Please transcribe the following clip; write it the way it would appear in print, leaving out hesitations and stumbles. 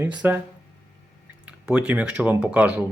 І все. Потім, якщо вам покажу.